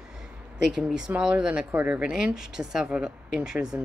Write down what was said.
They can be smaller than 1/4 of an inch to several inches in